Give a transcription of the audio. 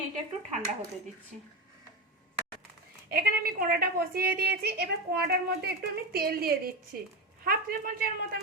এটা একটু ঠান্ডা হতে দিচ্ছি। এখানে আমি কোড়াটা বসিয়ে দিয়েছি। এবার কোড়াটার মধ্যে একটু আমি তেল দিয়ে দিচ্ছি, হাফ চামচের মতো।